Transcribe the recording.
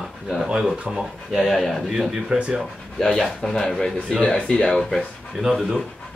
The oil will come out. Yeah. Do you press it out? Yeah. Sometimes I press. I see that I will press. You know how to do?